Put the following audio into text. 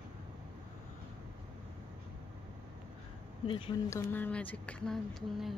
দেখুন দোলনার ম্যাজিক খেলা, দোলনায়।